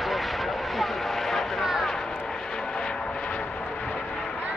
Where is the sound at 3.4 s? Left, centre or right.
Left.